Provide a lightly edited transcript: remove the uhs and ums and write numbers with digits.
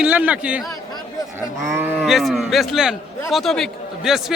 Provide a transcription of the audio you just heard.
কিনলেন নাকি বেচলেন? কত বেচবেন?